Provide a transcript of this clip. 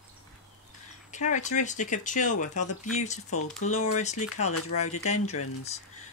Characteristic of Chilworth are the beautiful, gloriously coloured rhododendrons.